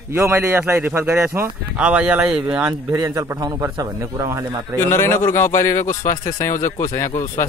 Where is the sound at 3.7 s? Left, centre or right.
Right.